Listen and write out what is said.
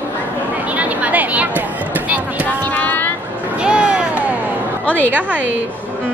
리나님 맞으세요? 네, 감사합니다. 耶！我哋而家係。